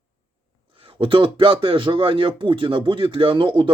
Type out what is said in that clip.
Вот это вот пятое желание Путина, будет ли оно.